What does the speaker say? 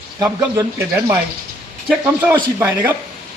ทำเครื่องยนต์เปลี่ยนแหวนใหม่ เช็คปั๊มโซ่ฉีดใหม่นะครับ